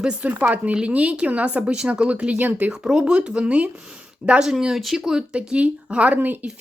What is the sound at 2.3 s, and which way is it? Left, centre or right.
Speech, right.